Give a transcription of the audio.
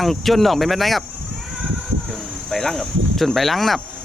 ชนน้องเป็นแบบไหนครับ จนไปลั่งกับ ชนไปหลังนะครับ